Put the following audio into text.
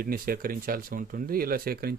వీటిని సేకరించాల్సి ఉంటుంది. ఇలా సేకరించిన.